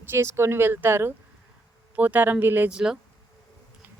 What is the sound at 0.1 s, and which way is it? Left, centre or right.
Speech, right.